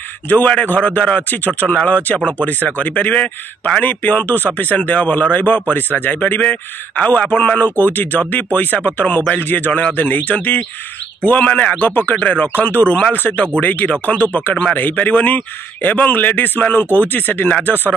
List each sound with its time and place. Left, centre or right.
0.3 s speech: left
3.8 s speech: left
9.7 s speech: left
11.8 s speech: left